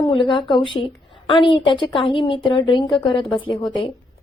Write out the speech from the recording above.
मुलगा कौशिक आणि त्याचे काही मित्र ड्रिंक करत बसले होते.